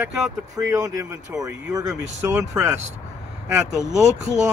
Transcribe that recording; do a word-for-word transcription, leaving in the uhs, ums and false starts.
Check out the pre-owned inventory. You are gonna be so impressed at the low kilometer.